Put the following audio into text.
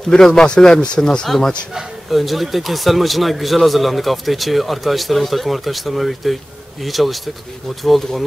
Biraz bahseder misin, nasıldı maç? Öncelikle Kestel maçına güzel hazırlandık. Hafta içi arkadaşlarımla, takım arkadaşlarımla birlikte iyi çalıştık. Motive olduk. Ondan